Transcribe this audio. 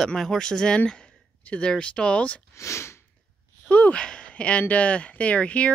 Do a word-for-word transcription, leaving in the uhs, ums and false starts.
Let my horses in to their stalls. Whew. And uh, they are here.